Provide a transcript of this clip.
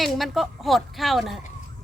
งมันก็หดเข้านะ